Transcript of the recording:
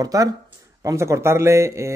Vamos a cortarle.